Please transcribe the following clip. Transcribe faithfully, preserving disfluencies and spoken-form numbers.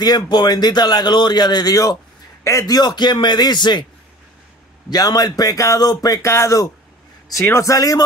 Tiempo, bendita la gloria de Dios. Es Dios quien me dice, llama el pecado pecado. Si no salimos